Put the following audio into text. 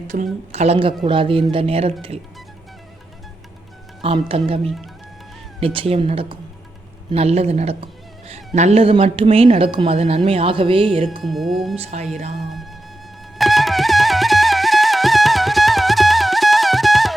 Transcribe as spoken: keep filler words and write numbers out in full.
கலங்கக்கூடாது இந்த நேரத்தில். ஆம் தங்கமே, நிச்சயம் நடக்கும். நல்லது நடக்கும். நல்லது மட்டுமே நடக்கும். அது நன்மையாகவே இருக்கும். ஓம் சாயிராம்.